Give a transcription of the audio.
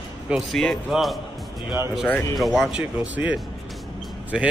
Go see it. Thumbs up. You gotta go That's right. Go see it. watch it. Go see it. It's a hit.